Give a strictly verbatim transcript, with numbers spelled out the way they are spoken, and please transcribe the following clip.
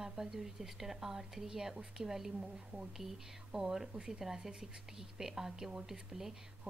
हमारे पास जो register are three है उसकी वैल्यू मूव होगी और उसी तरह से सिक्सटी पे आके वो डिस्प्ले हो।